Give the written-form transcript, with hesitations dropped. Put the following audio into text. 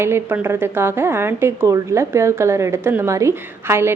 Highlight பண்ணுறதுக்காக antique கோல்டில் pearl colour எடுத்து இந்த மாதிரி ஹைலைட்.